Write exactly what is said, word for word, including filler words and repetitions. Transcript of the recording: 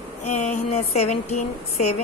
هن seventeen.